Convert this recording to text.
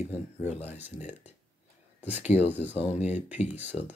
Even realizing it. The skills is only a piece of the